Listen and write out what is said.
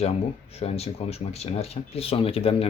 bu. Şu an için konuşmak için erken. Bir sonraki demleme.